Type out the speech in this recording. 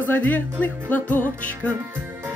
Заветных платочков.